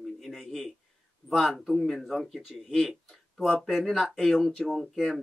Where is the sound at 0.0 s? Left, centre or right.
Centre.